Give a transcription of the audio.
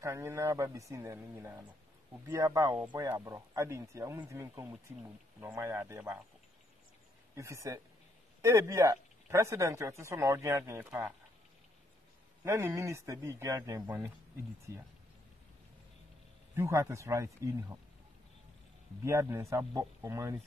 Kan nyinaa ba besi nnɛ no nyinaa no, obiara ba a wɔbɔ yɛ aborɔ. Adɛn nti a wɔntumi nka wɔn ti mmom na wɔayɛ adeɛ baako? Ɛfiri sɛ ebi a president ɔte so na ɔdwen adwene pa a, na ne minister bi redwen adwene bɔne de tia. Do what is right ɛnni hɔ. Obiara de ne nsa bɔ ɔman no.